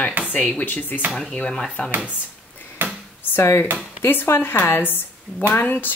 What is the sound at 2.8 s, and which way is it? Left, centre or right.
Drawer open or close, right.